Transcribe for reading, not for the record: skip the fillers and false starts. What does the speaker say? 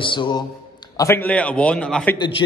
So I think later on, I think the